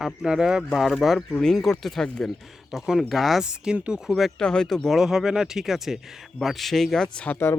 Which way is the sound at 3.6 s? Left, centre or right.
Centre.